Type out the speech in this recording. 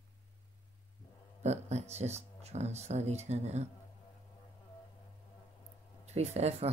But let's just try and slowly turn it up. To be fair, for a